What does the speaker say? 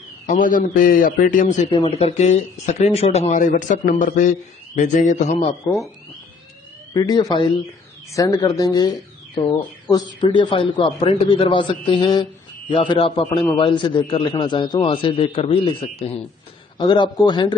Amazon पे या Paytm से पेमेंट करके स्क्रीनशॉट हमारे व्हाट्सएप नंबर पे भेजेंगे तो हम आपको PDF file send कर देंगे। तो उस PDF file को आप प्रिंट भी करवा सकते हैं या फिर आप अपने मोबाइल से देखकर लिखना चाहें तो वहां से देखकर भी लिख सकते हैं। अगर आपको हैंड